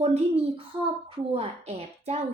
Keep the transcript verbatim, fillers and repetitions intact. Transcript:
คนที่มีครอบครัวแอบเจ้า